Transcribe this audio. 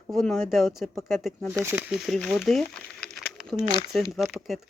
Воно йде, оцей пакетик на 10 літрів води. Тому оцих два пакетики.